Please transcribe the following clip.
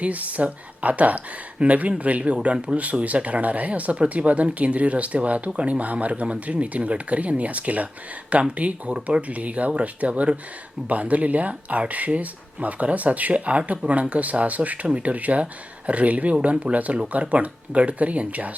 स आता नवीन रेल्वे उड्डाणपूल सोयीचा ठरणार आहे, असं प्रतिपादन केंद्रीय रस्ते वाहतूक आणि महामार्ग मंत्री नितीन गडकरी यांनी आज केलं. कामठी घोरपड लिहिगाव रस्त्यावर बांधलेल्या 800, माफ करा, 708.66 मीटरच्या रेल्वे उड्डाणपुलाचं लोकार्पण गडकरी यांच्या.